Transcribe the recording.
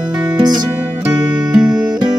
Yesu.